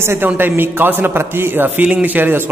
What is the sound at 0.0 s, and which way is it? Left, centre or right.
A man's voice, right.